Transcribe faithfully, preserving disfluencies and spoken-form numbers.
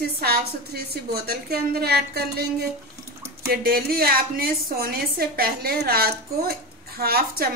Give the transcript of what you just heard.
साफ सुथरी सी बोतल के अंदर ऐड कर लेंगे। ये डेली आपने सोने से पहले रात को हाफ चम्मच।